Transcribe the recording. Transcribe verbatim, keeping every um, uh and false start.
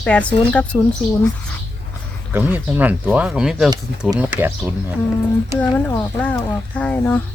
แปดศูนย์กับศูนย์ศูนย์ ก็มีเท่านั้นตัวก็มีแต่ศูนย์ศูนย์กับแปดศูนย์ อืมเพื่อมันออกล่าออกไทยเนาะ